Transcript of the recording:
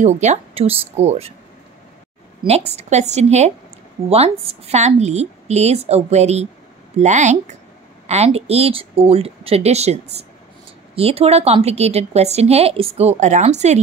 हो गया to score. Next question है, one's family plays a very blank and age old traditions. ये थोड़ा कॉम्प्लिकेटेड क्वेश्चन है, इसको आराम से।